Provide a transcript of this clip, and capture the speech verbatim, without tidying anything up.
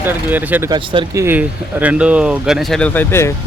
ఇక్కడికి వేరే షెడ్కి వచ్చేసరికి రెండు గణేష్ ఐడల్స్ అయితే.